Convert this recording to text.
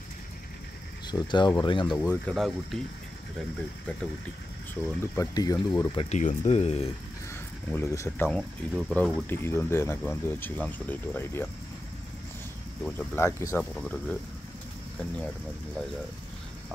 So தேவைப்படுறீங்க அந்த ஒரு கிடா குட்டி, 2 பெட்டை குட்டி. ஸோ வந்து பட்டிக்கு வந்து ஒரு பட்டிக்கு வந்து உங்களுக்கு செட் ஆகும். இது பிறகு குட்டி, இது வந்து எனக்கு வந்து வச்சுக்கலாம்னு சொல்லிட்டு ஒரு ஐடியா. இது கொஞ்சம் பிளாக்கிஸாக பிறந்திருக்கு, கன்னி ஆடு மாதிரி நல்லா இதாக.